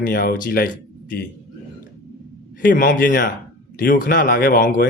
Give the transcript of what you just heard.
နေရာကိုကြည့်လိုက်ပြီးဟေးမောင်ပညာဒီကိုခဏလာခဲ့ပါအောင်ကွယ်။